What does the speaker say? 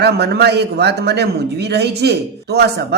મનમાં એક વાત મને મૂંઝવી રહી છે, તો આ સભા.